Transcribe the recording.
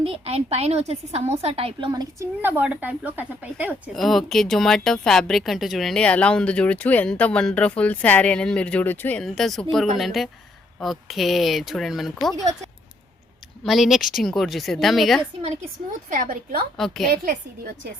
And పైన వచ్చేసి samosa type లో మనకి చిన్న బార్డర్ టైప్ లో కచప్ అయితే వచ్చేసింది. ఓకే, జొమాటో ఫ్యాబ్రిక్ అంటూ చూడండి ఎలా ఉందో చూడొచ్చు. ఎంత వండర్ఫుల్ శారీ అనేది మీరు చూడొచ్చు. ఎంత సూపర్గా ఉందంటే. ఓకే, చూడండి మనకు. ఇది వచ్చేసి మళ్ళీ నెక్స్ట్ ఇంకోటి చూసేద్దాం ఇక. వచ్చేసి మనకి స్మూత్ ఫ్యాబ్రిక్ లో వెయిట్లెస్ ఇది వచ్చేసి.